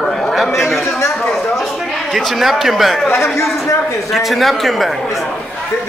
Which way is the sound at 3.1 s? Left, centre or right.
Left.